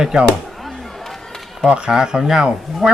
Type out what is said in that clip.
เจ้า พอขาเขาเหย้าแว